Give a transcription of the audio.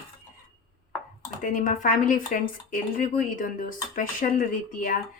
ಮತ್ತು ನಿಮ್ಮ family, friends ಎಲ್ರಿಗೂ ಇದೊಂದು ಸ್ಪೆಷಲ್ ರೀತಿಯ.